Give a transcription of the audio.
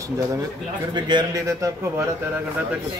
ज़्यादा में फिर भी गारंटी देता है आपको 12-13 घंटा तक।